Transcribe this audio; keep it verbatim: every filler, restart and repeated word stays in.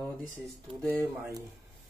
So this is today my.